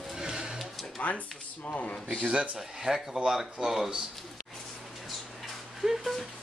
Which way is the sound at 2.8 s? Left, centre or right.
Centre.